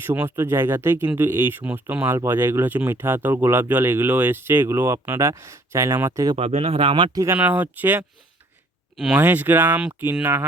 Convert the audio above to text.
সমস্ত জায়গাতেই কিন্তু এই সমস্ত মাল পাওয়া যায়। এগুলো হচ্ছে মিঠা আতর, গোলাপ জল, এগুলো এসছে, এগুলো আপনারা চাইলে আমার থেকে পাবেন। আর আমার ঠিকানা হচ্ছে মহেশগ্রাম, কীর্ণাহার।